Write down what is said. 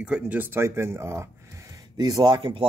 You couldn't just type in these LocknPly